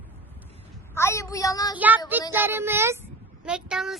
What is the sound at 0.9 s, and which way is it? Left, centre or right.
Speech, centre.